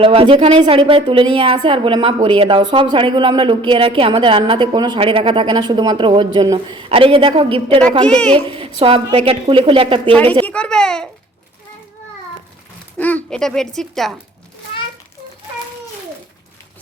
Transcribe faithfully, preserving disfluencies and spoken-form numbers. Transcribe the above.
যেখানেই শাড়ি পাই তুলে নিয়ে আসে আর বলে মা পরিয়ে দাও। সব শাড়িগুলো আমরা লুকিয়ে রাখি, আমাদের রান্নাতে কোনো শাড়ি রাখা থাকে না, শুধুমাত্র ওর জন্য। আর এই যে দেখো গিফটের ওখান থেকে সব প্যাকেট খুলে খুলে একটা পেয়ে গেছে। কি করবে? এটা বেডশিটটা।